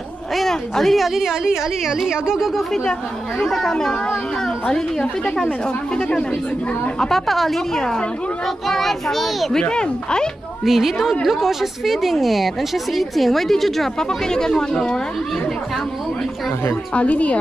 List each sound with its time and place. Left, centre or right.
0.4 s a woman's voice: centre
2.5 s a woman's voice: centre
4.6 s speech: centre
7.0 s a woman's voice: centre
9.6 s speech: centre
10.6 s a woman's voice: centre
16.9 s a woman's voice: left